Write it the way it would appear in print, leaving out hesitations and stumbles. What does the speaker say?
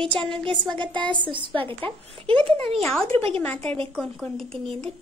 ಚಾನಲ್ಗೆ ಸ್ವಾಗತ ಸುಸ್ವಾಗತ. ಇವತ್ತು ನಾನು ಯಾವುದ್ರ ಬಗ್ಗೆ ಮಾತಾಡಬೇಕು ಅಂದ್ಕೊಂಡಿದ್ದೀನಿ ಅಂದರೆ,